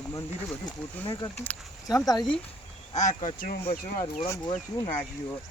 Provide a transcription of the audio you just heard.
મંદિરે બધું ખોટું નહીં કરતું. ચમ તારજી? આ કચરો બચરો, આ રોડા બોડા શું નાખ્યું?